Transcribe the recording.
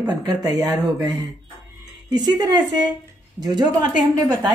बनकर तैयार हो गए हैं। इसी तरह से जो जो बातें हमने बताई।